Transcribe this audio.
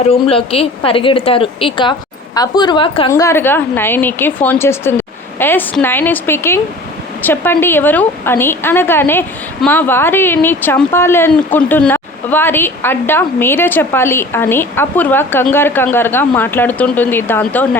రూమ్లోకి పరిగెడతారు. ఇక అపూర్వ కంగారుగా నయనికి ఫోన్ చేస్తుంది. ఎస్, నయని స్పీకింగ్, చెప్పండి ఎవరు అని అనగానే, మా వారిని చంపాలనుకుంటున్న వారి అడ్డా మీరే చెప్పాలి అని అపూర్వ కంగారు కంగారుగా మాట్లాడుతుంటుంది. దాంతో.